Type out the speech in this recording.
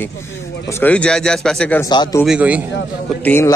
उसका भी जायज़ जायज़ पैसे कर साथ, तू भी कोई तो 3 लाख।